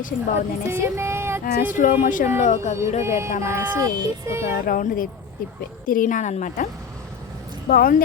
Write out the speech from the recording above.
బాగుంది అనేసి స్లో మోషన్లో ఒక వీడియో పెడదామనేసి ఒక రౌండ్ తిరిగినాను అనమాట. బాగుంది.